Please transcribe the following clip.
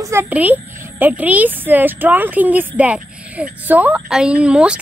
The tree's strong thing is there. So in most.